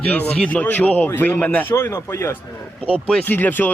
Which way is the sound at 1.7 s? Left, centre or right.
Left.